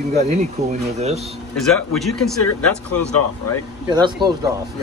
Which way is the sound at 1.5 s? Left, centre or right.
Centre.